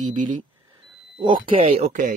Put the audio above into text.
Ok.